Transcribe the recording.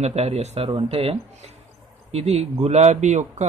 తయారు చేస్తారు అంటే ఇది గులాబీ యొక్క